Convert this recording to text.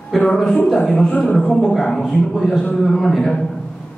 Pero resulta que nosotros los convocamos, y no podía ser de otra manera.